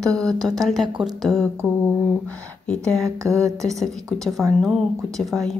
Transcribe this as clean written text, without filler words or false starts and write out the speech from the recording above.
Total de acord cu ideea că trebuie să vii cu ceva nou, cu ceva.